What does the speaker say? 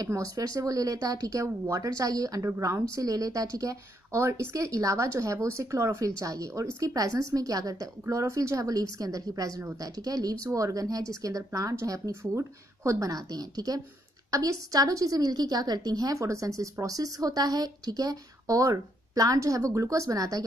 Atmosphere से वो ले लेता है, ठीक है, वाटर चाहिए अंडरग्राउंड से ले लेता है, ठीक है, और इसके अलावा जो है वो उसे क्लोरोफिल चाहिए, और इसकी प्रेजेंस में क्या करता है, क्लोरोफिल जो है वो लीव्स के अंदर ही प्रेजेंट होता है, ठीक है। लीव्स वो ऑर्गन है जिसके अंदर प्लांट जो है अपनी फूड खुद बनाते हैं, ठीक है। अब ये चारों चीज़ें मिलकर क्या करती हैं, फोटोसिंथेसिस प्रोसेस होता है, ठीक है, और प्लांट जो है वो ग्लूकोज बनाता है।